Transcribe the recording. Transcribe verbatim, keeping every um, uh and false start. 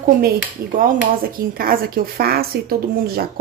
Comer igual nós aqui em casa que eu faço e todo mundo já come.